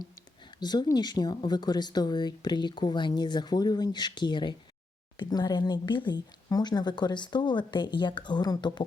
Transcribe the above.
Зовнішньо використовують при лікуванні захворювань шкіри. Підмаренник білий можна використовувати як ґрунтопокривний.